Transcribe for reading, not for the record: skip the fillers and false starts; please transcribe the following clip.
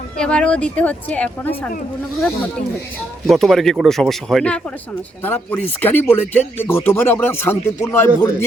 এবারও দিতে হচ্ছে, এখনও শান্তিপূর্ণভাবে ভোটই হচ্ছে। গতবারে কি কোনো সমস্যা হয়নি? না, কোনো সমস্যা। তারা পরিষ্কারই বলেছেন যে গতবার আমরা শান্তিপূর্ণ ভোট দিয়ে।